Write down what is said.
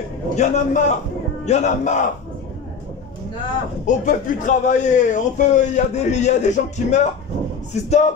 Il y en a marre. Il y en a marre. On peut plus travailler. Il y a des gens qui meurent. C'est stop.